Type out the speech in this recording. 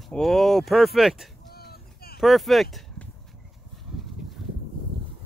Oh, perfect. Perfect.